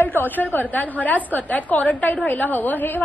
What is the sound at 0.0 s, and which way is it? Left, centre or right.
A woman's voice, left.